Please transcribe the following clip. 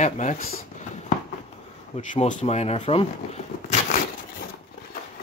APMEX, which most of mine are from.